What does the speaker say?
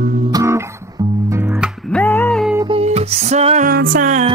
Maybe sometimes.